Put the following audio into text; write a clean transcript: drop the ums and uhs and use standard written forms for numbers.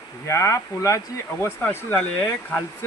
या पुलाची अवस्था अशी झाली आहे, खालचे.